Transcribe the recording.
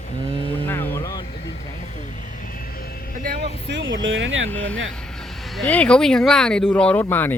ขุดหน้าออกแล้วเอาดินแข็งมาปู แสดงว่าเขาซื้อหมดเลยนะเนี่ยเนินเนี่ย นี่เขาวิ่งข้างล่างนี่ดูรอรถมานี่